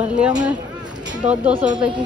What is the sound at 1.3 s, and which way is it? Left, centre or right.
Speech, centre.